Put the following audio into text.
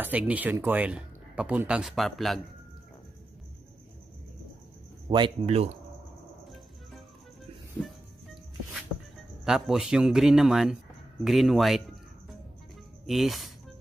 Sa ignition coil papuntang spark plug. White blue. Tapos yung green naman, green white is